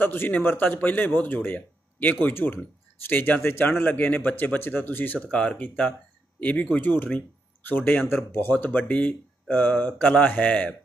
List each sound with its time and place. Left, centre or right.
0.0 s speech: left
5.3 s speech: centre; by 8.5 s left
8.5 s speech: left